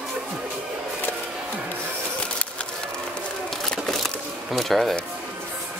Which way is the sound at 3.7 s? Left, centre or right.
Centre.